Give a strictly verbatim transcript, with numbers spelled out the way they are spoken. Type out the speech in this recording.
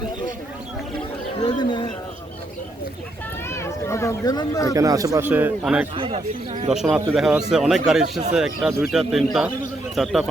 এখানে আশেপাশে অনেক দর্শনার্থী দেখা যাচ্ছে, অনেক গাড়ি এসেছে, একটা, দুইটা, তিনটা, চারটা।